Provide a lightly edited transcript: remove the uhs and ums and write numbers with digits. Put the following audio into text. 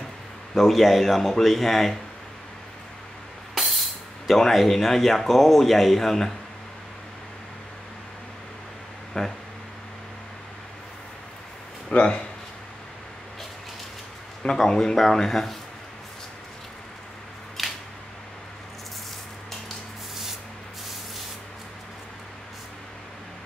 Độ dày là 1,2 ly. Chỗ này thì nó gia cố dày hơn nè. Đây. Rồi. Nó còn nguyên bao này ha.